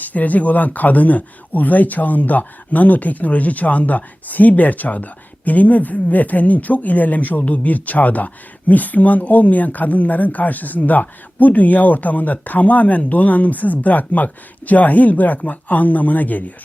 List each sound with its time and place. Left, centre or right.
0.0 s speech: left